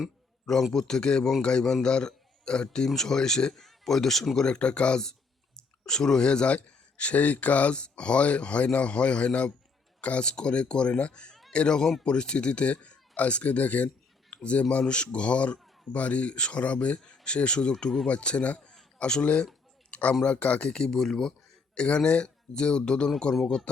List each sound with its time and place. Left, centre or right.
0.7 s a man's voice: centre
2.9 s speech: centre
4.4 s speech: left
5.5 s speech: left
7.7 s speech: left
10.2 s speech: left
16.3 s speech: left
19.2 s speech: left
19.9 s a sound: left
20.2 s speech: left
20.7 s speech: left
21.0 s speech: centre
21.8 s speech: left